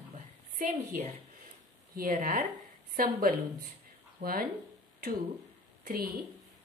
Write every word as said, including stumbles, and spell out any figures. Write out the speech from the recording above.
Same here. Here are some balloons. One, two, three.